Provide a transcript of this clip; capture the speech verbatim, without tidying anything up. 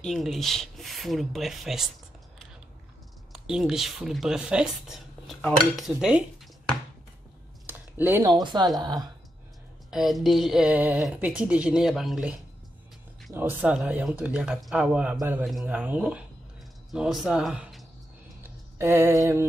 English full breakfast. English full breakfast I'll make today. Lelo naosala euh, de, euh, petit déjeuner ya baanglais. Naosala yango, toliaka awa, bana balinga yango. Naosala euh,